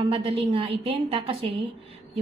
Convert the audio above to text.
Madaling ibenta kasi.